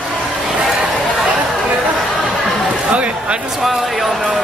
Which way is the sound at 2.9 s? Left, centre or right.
Right.